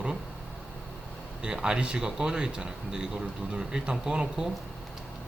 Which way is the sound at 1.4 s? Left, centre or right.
Centre.